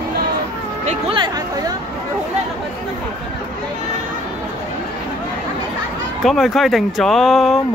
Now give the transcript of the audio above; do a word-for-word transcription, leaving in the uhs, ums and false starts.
你鼓勵下佢啦，佢好叻啊，佢識得爬上去。咁佢規定咗。